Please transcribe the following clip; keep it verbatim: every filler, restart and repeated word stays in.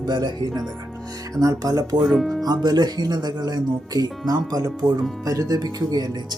ബലഹീനതകൾ. എന്നാൽ പലപ്പോഴും ആ ബലഹീനതകളെ നോക്കി നാം പലപ്പോഴും പരിതപിക്കുകയല്ലേ?